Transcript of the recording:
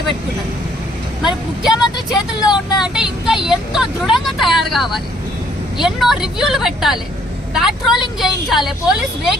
పెట్టుకున్నారు. మరి ముఖ్యమంత్రి చేతుల్లో ఉన్నదంటే ఇంకా ఎంతో దృఢంగా తయారు కావాలి, ఎన్నో రివ్యూలు పెట్టాలి, పాట్రోలింగ్ చేయించాలి, పోలీస్.